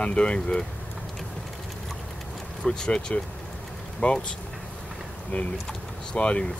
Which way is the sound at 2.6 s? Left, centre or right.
Centre.